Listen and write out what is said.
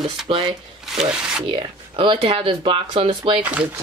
Display, but yeah. I like to have this box on display because it's